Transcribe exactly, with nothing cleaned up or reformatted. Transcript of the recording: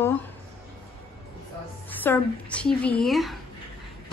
Serb T V.